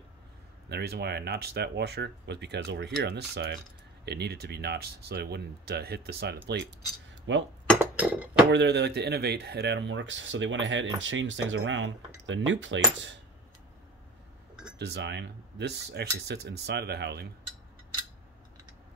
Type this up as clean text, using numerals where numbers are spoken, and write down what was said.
And the reason why I notched that washer was because over here on this side, it needed to be notched so it wouldn't hit the side of the plate. Well, over there they like to innovate at Atomworks, so they went ahead and changed things around. The new plate design, this actually sits inside of the housing.